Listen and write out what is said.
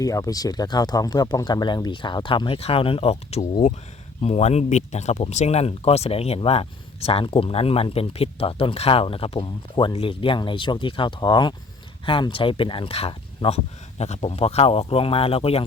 ที่เอาไปฉีดกับข้าวท้องเพื่อป้องกันแมลงหวี่ขาวทำให้ข้าวนั้นออกจู หมวนบิดนะครับผมซึ่งนั่นก็แสดงเห็นว่าสารกลุ่มนั้นมันเป็นพิษต่อต้นข้าวนะครับผมควรหลีกเลี่ยงในช่วงที่ข้าวท้อง ห้ามใช้เป็นอันขาดเนาะนะครับผมพอข้าวออกรวงมาเราก็ยัง